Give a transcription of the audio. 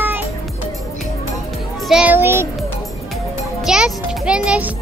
So we just finished.